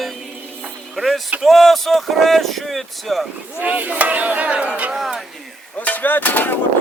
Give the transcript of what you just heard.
Христос охрещується! Освячення.